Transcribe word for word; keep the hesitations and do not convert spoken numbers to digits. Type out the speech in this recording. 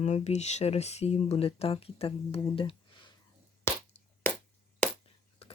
Більше Росії буде так і так буде.